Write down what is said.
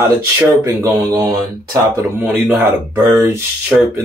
Lot of chirping going on top of the morning. You know how the birds chirp in